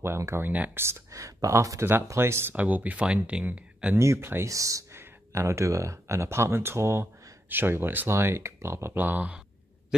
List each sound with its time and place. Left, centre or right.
0.0 s speech: right
2.1 s speech: right
2.5 s speech: right
3.9 s speech: right
4.5 s speech: right
4.9 s speech: right
7.4 s speech: right
8.1 s speech: right
8.9 s speech: right